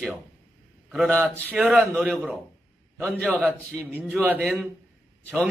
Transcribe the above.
그러나 치열한 노력으로 현재와 같이 민주화된